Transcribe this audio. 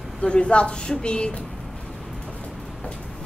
The result should be.